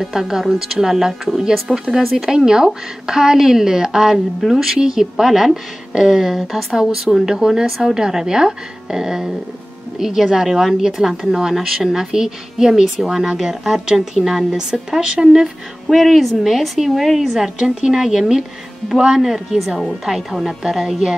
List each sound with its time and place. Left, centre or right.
0.0 s a woman's voice: centre
2.3 s speech: centre
15.9 s a woman's voice: centre
17.3 s speech: centre
19.8 s a woman's voice: centre